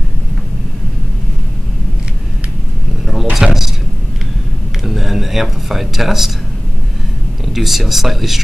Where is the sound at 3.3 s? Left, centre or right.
Centre.